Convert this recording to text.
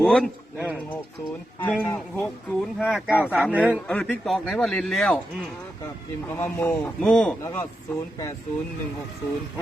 160 1605931 เออ TikTok ไหนว่าเล่นแล้ว ก็พิมพ์คำว่าโม โม แล้วก็080160